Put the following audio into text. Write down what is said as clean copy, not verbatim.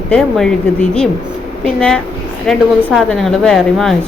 മെഴുകുതിരിയും പിന്നെ 2-3 സാധനങ്ങൾ വേറെ വാങ്ങിച്ചു.